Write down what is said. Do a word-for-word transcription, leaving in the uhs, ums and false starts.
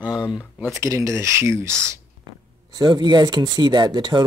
Um, let's get into the shoes. So if you guys can see that, the total